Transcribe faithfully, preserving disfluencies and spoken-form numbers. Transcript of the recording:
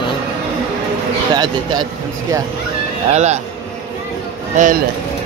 تعدي تعدي امسكها. هلا هلا.